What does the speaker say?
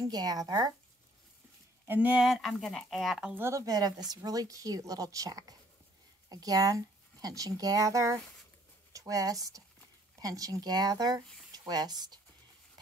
Gather. And then I'm going to add a little bit of this really cute little check. Again, pinch and gather, twist, pinch and gather, twist.